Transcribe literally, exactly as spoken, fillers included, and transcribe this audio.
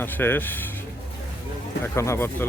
শেষ, এখন আবার চলে।